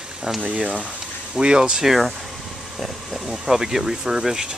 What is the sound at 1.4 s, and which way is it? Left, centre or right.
Speech, right.